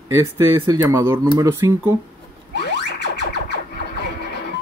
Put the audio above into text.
Este es el llamador número 5.